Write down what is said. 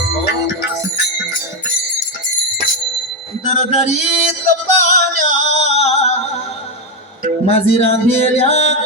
दरदरीत पाण्या माझी रांधेल्या.